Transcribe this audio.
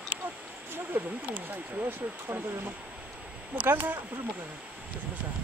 那个龙洞主要是靠那个什么莫干山，不是莫干山，这什么山？